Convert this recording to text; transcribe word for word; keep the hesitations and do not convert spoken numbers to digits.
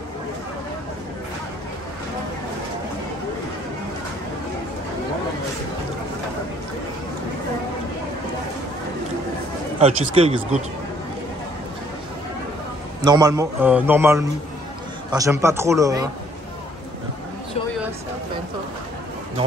Ah, cheesecake is good. Normalement, euh, normalement, ah, j'aime pas trop le. Show yourself and talk.